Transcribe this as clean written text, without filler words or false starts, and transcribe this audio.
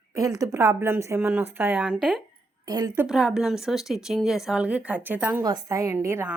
Health problems ఏమన్నా వస్తాయా అంటే, health problems stitching చేసే వాళ్ళకి ఖచ్చితంగా వస్తాయండి.